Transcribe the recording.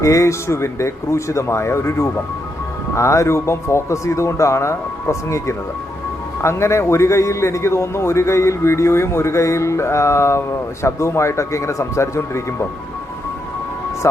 യേശുവിന്റെ ക്രൂശിതമായ ഒരു രൂപം, ആ രൂപം ഫോക്കസ് ചെയ്തുകൊണ്ടാണ് പ്രസംഗിക്കുന്നത്. അങ്ങനെ ഒരു കയ്യിൽ, എനിക്ക് തോന്നുന്നു, ഒരു കയ്യിൽ വീഡിയോയും ഒരു കയ്യിൽ ശബ്ദവുമായിട്ടൊക്കെ ഇങ്ങനെ സംസാരിച്ചുകൊണ്ടിരിക്കുമ്പം.